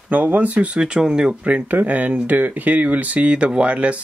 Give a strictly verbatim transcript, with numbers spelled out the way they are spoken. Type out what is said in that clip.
Now once you switch on your printer, and uh, here you will see the wireless.